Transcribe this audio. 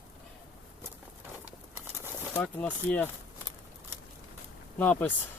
Так, у нас є напис.